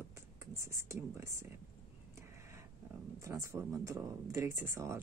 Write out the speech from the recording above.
Când se schimbă, se transformă într-o direcție sau alta.